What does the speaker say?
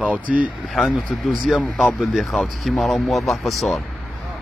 خاوتي الحانوت ال deuxième مقابل لي خاوتي كيما راه موضح في الصورة.